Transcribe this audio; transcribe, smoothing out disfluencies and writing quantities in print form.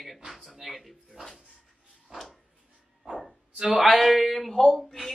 Negative. So, negative 30. So, I'm hoping